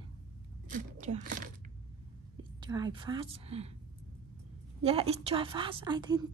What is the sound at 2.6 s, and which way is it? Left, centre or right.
A woman's voice, centre.